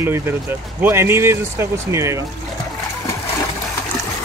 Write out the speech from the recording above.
लो इधर उधर, वो एनीवेज उसका कुछ नहीं होएगा।